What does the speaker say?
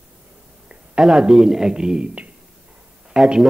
Aladdin agreed. At